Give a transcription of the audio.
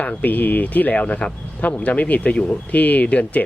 ลางปีที่แล้วนะครับ ถ้าผมจำไม่ผิดจะอยู่ที่เดือน 7